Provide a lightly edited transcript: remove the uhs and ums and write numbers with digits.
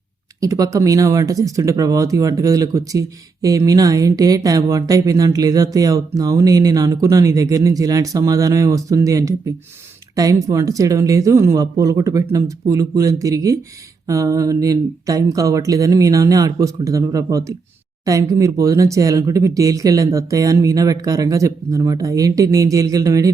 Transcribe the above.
ఇటుపక్క మీనా వంట చేస్తుంటే ప్రభావతి వంటగదిలోకి వచ్చి, ఏ మీనా ఏంటి టైం వంట అయిపోయిందంటే, లేదు అత్తయ్య అవుతుంది. అవునే నేను అనుకున్నాను నీ దగ్గర నుంచి ఇలాంటి సమాధానమే వస్తుంది అని చెప్పి. టైంకి వంట చేయడం లేదు, నువ్వు ఆ పూల కొట్టు పెట్టిన పూలు పూలు అని తిరిగి నేను టైం కావట్లేదని మీనానే ఆడిపోసుకుంటున్నాను ప్రభావతి. టైంకి మీరు భోజనం చేయాలనుకుంటే మీరు జైలుకి వెళ్ళండి అత్తయ్య అని మీనా వెటకారంగా చెప్తుంది అనమాట. ఏంటి నేను జైలుకి వెళ్ళడం ఏంటి?